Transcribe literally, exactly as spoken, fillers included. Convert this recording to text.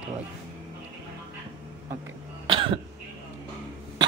Itu aja. Oke.